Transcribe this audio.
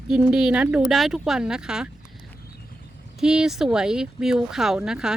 ยินดีนะดูได้ทุกวันนะคะ ที่สวยวิวเขานะคะ